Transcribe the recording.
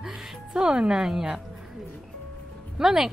そうなんや。豆。